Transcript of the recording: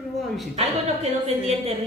Lo va a visitar. Algo nos quedó pendiente.